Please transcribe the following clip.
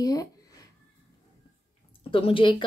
है। तो मुझे एक।